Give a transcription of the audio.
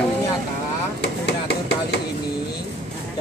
Ternyata donatur kali ini.